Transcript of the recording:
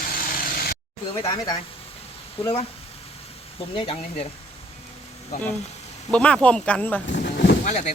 คือไม่ตายไม่ตาย พูดเลยวะ ปุ่มเนี้ยจังนี่เดี๋ยว ลอง อืมบ่มาพร้อมกันบ่ มาแล้วแต่